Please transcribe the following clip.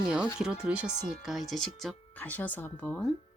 귀로 들으셨으니까 이제 직접 가셔서 한번.